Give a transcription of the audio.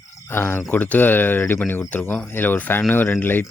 கொடுத்து ரெடி பண்ணி கொடுத்துருக்கோம். இதில் ஒரு ஃபேனு, ரெண்டு லைட்.